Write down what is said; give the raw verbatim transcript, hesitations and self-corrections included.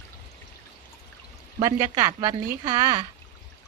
บรรยากาศวันนี้ค่ะ